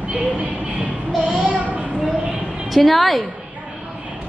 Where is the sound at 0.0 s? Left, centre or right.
Right.